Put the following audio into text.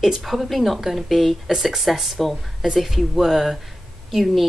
It's probably not going to be as successful as if you were unique.